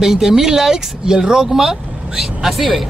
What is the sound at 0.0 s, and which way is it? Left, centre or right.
Speech, centre.